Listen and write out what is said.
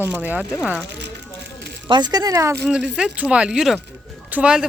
Olmalı ya, değil mi? Başka ne lazımdı bize? Tuval, yürü. Tuval de.